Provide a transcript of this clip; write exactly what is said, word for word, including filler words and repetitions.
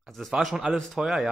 Also es war schon alles teuer, ja.